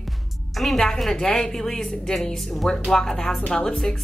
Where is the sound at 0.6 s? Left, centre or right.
Centre.